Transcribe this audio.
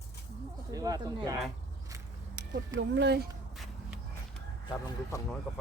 หรือว่าตรงกลาง ขุดหลุมเลย ครับลองดูฝั่งโน้นกับ